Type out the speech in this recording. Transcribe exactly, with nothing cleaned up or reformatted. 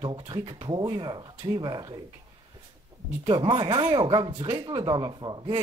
Dokter, ik heb hooier, twee werk. Die dacht, maar ja joh, gaan we iets regelen dan of wat?